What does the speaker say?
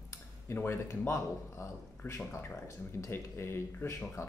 in a way that can model traditional contracts. And we can take a traditional contract.